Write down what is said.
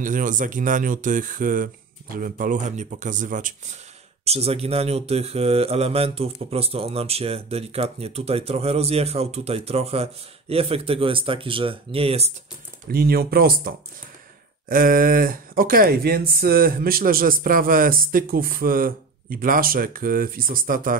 Zaginaniu tych, żebym paluchem nie pokazywać, przy zaginaniu tych elementów po prostu on nam się delikatnie tutaj trochę rozjechał, tutaj trochę i efekt tego jest taki, że nie jest linią prostą. Ok, więc myślę, że sprawę styków i blaszek w isostatach.